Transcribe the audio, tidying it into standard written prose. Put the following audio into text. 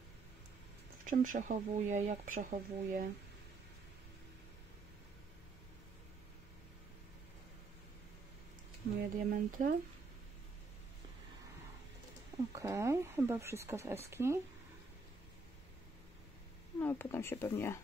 W czym przechowuję, jak przechowuję moje diamenty. Ok, chyba wszystko z eski. No, potem się pewnie